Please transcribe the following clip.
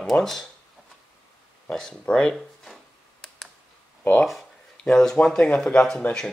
Once, nice and bright, off. Now there's one thing I forgot to mention.